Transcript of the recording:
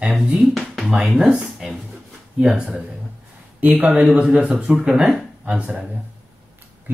Mg minus M, ये answer आ जाएगा। ए का वैल्यू बस इधर सब्स्टिट्यूट करना है, आंसर आ गया।